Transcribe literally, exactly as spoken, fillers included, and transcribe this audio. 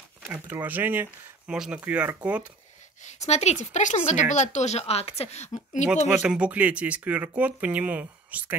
А приложение можно ку ар-код. Смотрите, в прошлом снять. Году была тоже акция. Не помню, вот в этом буклете есть ку ар-код, по нему.